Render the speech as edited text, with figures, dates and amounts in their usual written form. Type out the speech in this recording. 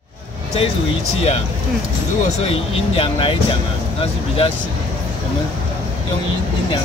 这一组仪器啊，如果说以阴阳来讲啊，它是比较是我们用阴阳。